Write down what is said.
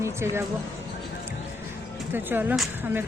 নিচে যাব। তো চলো আমি।